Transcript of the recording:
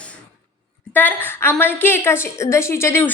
तर आमलकी एकादशीच्या दिवशी.